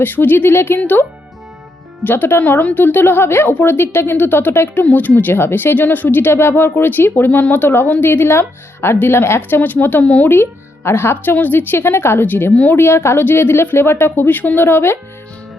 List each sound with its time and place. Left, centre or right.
0.0 s a woman's voice: left
2.0 s a woman's voice: left
9.6 s speech: left
10.2 s a woman's voice: left